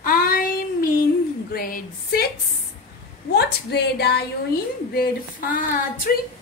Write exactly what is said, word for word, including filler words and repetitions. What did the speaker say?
I'm in grade six. What grade are you in? Grade five, three.